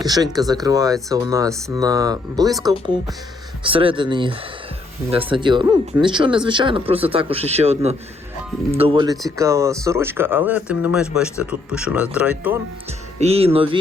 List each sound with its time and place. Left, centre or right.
0.0 s speech: centre
3.6 s speech: centre
13.1 s speech: centre